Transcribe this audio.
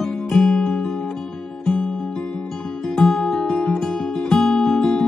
(no speech)